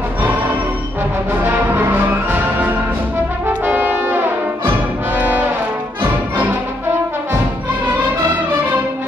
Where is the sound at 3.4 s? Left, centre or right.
Right.